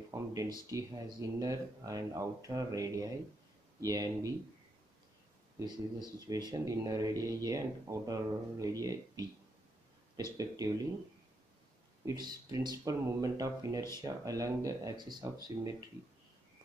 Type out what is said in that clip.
Uniform density has inner and outer radii A and B. This is the situation, the inner radii A and outer radii B respectively. Its principal moment of inertia along the axis of symmetry.